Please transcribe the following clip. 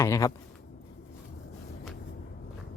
นะครับ